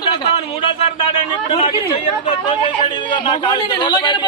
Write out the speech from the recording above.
మూడోసారి దాడండి. ఇప్పుడు నాకు చెయ్యతో తోసేశాడు. ఇదిగో నాకు మగవాడిని నేను ఎలాగైనా.